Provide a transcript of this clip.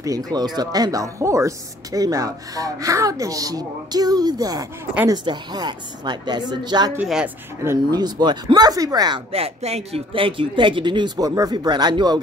Being closed up, and the horse came out. How does she do that? And it's the hats like that. It's the jockey hats and the newsboy. Murphy Brown. That, thank you, thank you, thank you. The newsboy, Murphy Brown. I knew I